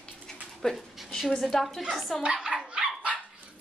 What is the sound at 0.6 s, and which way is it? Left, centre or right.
Speech, centre.